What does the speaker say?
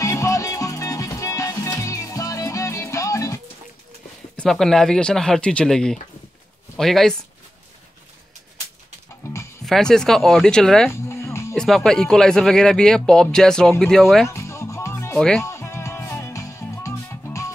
इसमें आपका नेविगेशन हर चीज़ चलेगी। Okay guys, friends इसका ऑडियो चल रहा है, इसमें आपका इक्वलाइजर वगैरह भी है, pop jazz rock भी दिया हुआ है। ओके।